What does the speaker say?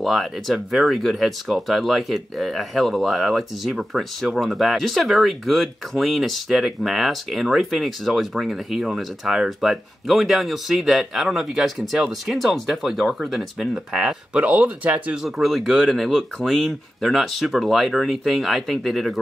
Lot. It's a very good head sculpt. I like it a hell of a lot. I like the zebra print silver on the back. Just a very good, clean, aesthetic mask, and Rey Fenix is always bringing the heat on his attires, but going down, you'll see that, I don't know if you guys can tell, the skin tone's definitely darker than it's been in the past, but all of the tattoos look really good, and they look clean. They're not super light or anything. I think they did a